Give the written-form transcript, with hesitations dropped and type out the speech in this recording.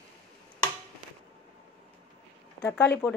தக்காளி போட்டு.